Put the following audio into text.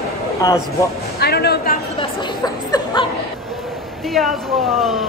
Oswald. I don't know if that's the best way to phrase that. The Oswald.